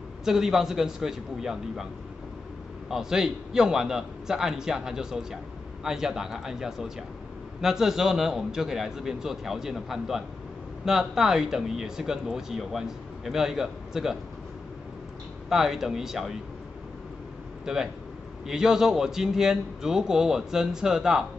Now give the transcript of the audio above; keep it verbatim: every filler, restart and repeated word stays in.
这个地方是跟 Scratch 不一样的地方。哦，所以用完了再按一下它就收起来，按一下打开，按一下收起来。那这时候呢，我们就可以来这边做条件的判断。那大于等于也是跟逻辑有关系，有没有一个这个大于等于小于，对不对？也就是说，我今天如果我侦测到。